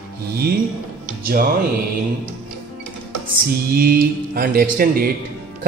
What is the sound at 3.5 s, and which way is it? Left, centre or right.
A man's voice, right.